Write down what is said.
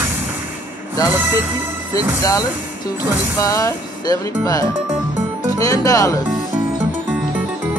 $1.50, $6, $2.25, $75, $10.